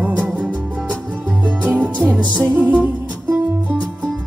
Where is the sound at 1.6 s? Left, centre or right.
Right.